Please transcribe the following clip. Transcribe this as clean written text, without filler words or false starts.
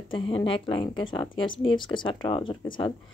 हैं neck line के साथ या स्लीव्स के साथ, ट्राउज़र के साथ।